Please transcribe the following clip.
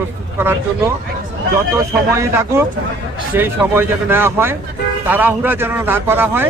প্রস্তুত করার জন্য যত সময় লাগুক সেই সময় যেন নেওয়া হয়, তাড়াহুড়া যেন না করা হয়।